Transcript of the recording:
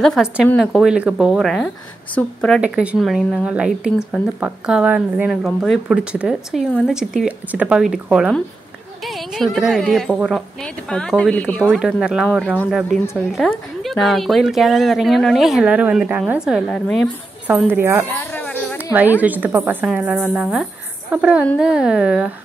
அதான் first time நான் கோவிலுக்கு போகிறேன். சூப்பராக டெக்கரேஷன் பண்ணியிருந்தாங்க. லைட்டிங்ஸ் வந்து பக்காவாக இருந்தது. எனக்கு ரொம்பவே பிடிச்சிது. ஸோ இவங்க வந்து சித்தப்பா வீட்டு கோலம். ஸோ இப்போ தான் வெளியே போகிறோம். கோவிலுக்கு போயிட்டு வந்துடலாம் ஒரு ரவுண்டு அப்படின்னு சொல்லிட்டு நான் கோயிலுக்கு யாராவது வரீங்கன்னொடனே எல்லோரும் வந்துட்டாங்க. ஸோ எல்லாருமே சௌந்தர்யா, வயசு, சித்தப்பா பசங்க எல்லோரும் வந்தாங்க. அப்புறம் வந்து.